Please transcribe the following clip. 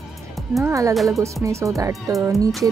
ना अलग अलग उसमें, सो that नीचे।